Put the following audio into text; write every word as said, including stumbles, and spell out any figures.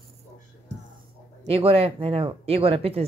Igore, ne, ne, Igore, pitaj.